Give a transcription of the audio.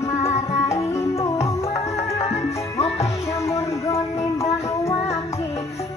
Marai mumet, ngopi jamur nggone Mbah Wage.